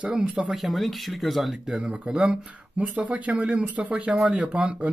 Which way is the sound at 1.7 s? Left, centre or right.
Right.